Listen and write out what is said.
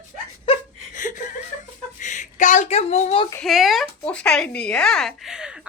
কালকে মোমো খেয়ে পোষায়নি, হ্যাঁ।